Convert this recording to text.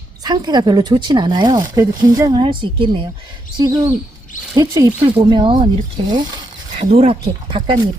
상태가 별로 좋진 않아요. 그래도 김장을 할 수 있겠네요. 지금 배추 잎을 보면 이렇게 다 노랗게 바깥잎.